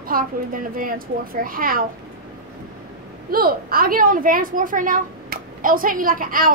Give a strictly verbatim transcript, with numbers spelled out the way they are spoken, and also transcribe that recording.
Popular than Advanced Warfare. How? Look, I get on Advanced Warfare now. It'll take me like an hour.